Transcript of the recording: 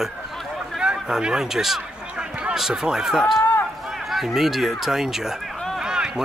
And Rangers survived that immediate danger.